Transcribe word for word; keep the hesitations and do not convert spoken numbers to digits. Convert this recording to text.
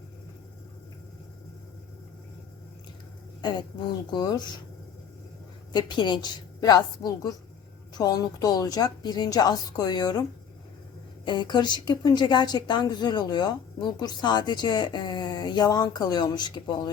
Evet, bulgur ve pirinç. Biraz bulgur çoğunlukta olacak. Pirinci az koyuyorum. E, karışık yapınca gerçekten güzel oluyor. Bulgur sadece e, yavan kalıyormuş gibi oluyor.